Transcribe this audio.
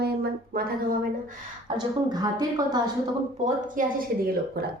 মাথা ঘামাবে না। আর যখন ঘাতের কথা আসবে তখন পদ কি আছে সেদিকে লক্ষ্য রাখবে।